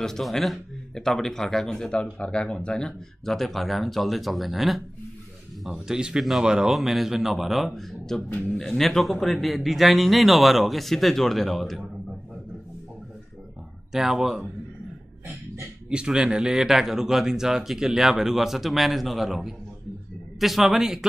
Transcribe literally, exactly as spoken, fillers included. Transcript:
जस्तो होइन, यतापट्टि फर्काएको हुन्छ, यतापट्टि फर्काएको हुन्छ होइन, जतै फर्कायो भने चल्दै चल्दैन होइन। अब त्यो स्पिड नभएर हो, म्यानेजमेन्ट नभएर हो, त्यो नेटवर्कको पुरै डिजाइनिङ नै नभएर हो कि, सिधै जोडिदिएर हो त्यो। त्यहाँ अब स्टुडेन्टहरूले एट्याकहरू गरिदिन्छ, के के ल्याबहरू गर्छ, त्यो म्यानेज नगरेर हो कि। त्यसमा पनि।